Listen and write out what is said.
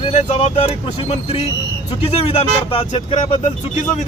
जबाबदारी कृषी मंत्री चुकीचे विधान करतात, शेतकऱ्याबद्दल चुकीचं विधान.